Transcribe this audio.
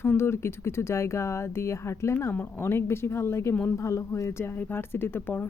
সুন্দর কিছু কিছু জায়গা দিয়ে হাঁটলে না আমার অনেক বেশি ভালো লাগে, মন ভালো হয়ে যায়। ভার্সিটিতে পড়ার।